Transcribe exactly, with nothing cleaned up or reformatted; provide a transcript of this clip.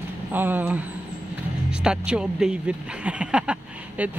Uh, Statue of David. Ito.